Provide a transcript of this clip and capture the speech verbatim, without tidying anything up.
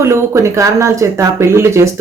కొన్ని కారణాల చేత పెళ్లిళ్ళు చేస్తూ.